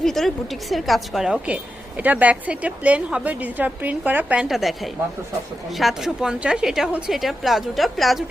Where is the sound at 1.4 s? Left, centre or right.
Centre.